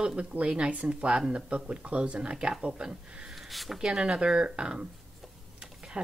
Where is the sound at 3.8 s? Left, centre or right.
Centre.